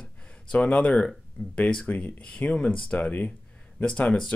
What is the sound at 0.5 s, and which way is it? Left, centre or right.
Speech, centre.